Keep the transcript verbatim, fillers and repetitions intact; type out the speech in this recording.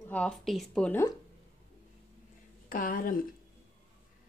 Half tea spoon కారం.